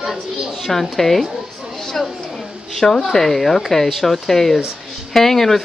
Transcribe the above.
Shantae? Shote. Okay, Shote is hanging with